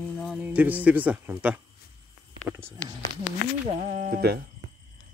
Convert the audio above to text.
తీపిస్తా అంతా పట్టు సార్. అయితే.